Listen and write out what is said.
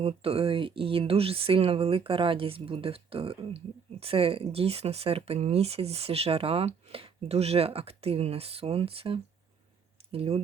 І дуже сильна велика радість буде. Це дійсно серпень місяць, жара, дуже активне сонце. І люди.